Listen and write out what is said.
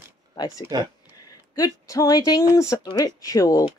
basically. Yeah. Good Tidings Ritual.